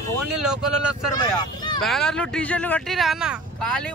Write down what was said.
Only local వస్తారు భయ్యా. బ్యానర్లు టీషర్ట్లు కట్టిరా అన్న? ఖాళీ.